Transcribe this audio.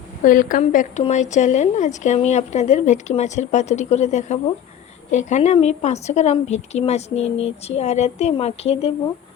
Welcome back to my channel. আজকে আমি আপনাদের ভেটকি মাছের পাতুরি করে দেখাবো। এখানে আমি 500 গ্রাম ভেটকি মাছ নিয়ে নিয়েছি, আর এতে মাখিয়ে দেব।